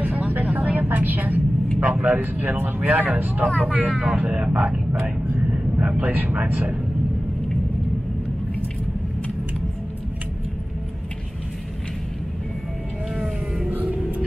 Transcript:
With all your functions. Ladies and gentlemen, we are going to stop, but we are not at our parking bay. Please remain seated.